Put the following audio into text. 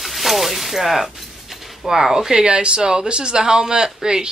Holy crap. Wow. Okay guys, so this is the helmet right